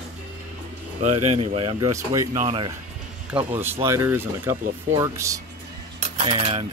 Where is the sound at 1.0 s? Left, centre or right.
Right.